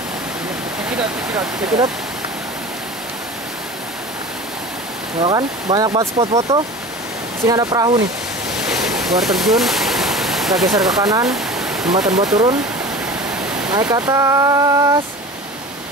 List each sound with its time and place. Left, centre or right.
5.2 s speech: centre
8.5 s a sound: centre
11.0 s speech: centre
11.2 s waterfall: centre
13.7 s speech: centre